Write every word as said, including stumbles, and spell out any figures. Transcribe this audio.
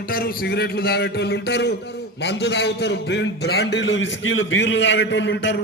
ఉంటారు, సిగరెట్లు తాగేటోళ్ళు ఉంటారు, మందు తాగుతారు, బ్రాండీలు, విస్కీలు, బీర్లు తాగేటోళ్ళు ఉంటారు.